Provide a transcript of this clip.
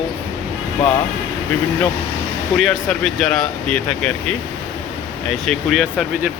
বা বিভিন্ন courier service যারা দিয়ে থাকে আর কি, সেই কুরিয়ার সার্ভিসের।